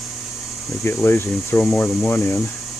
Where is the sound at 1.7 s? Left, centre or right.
Centre.